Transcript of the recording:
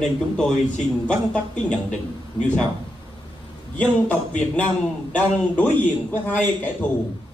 Nên chúng tôi xin vắn tắt cái nhận định như sau. Dân tộc Việt Nam đang đối diện với hai kẻ thù.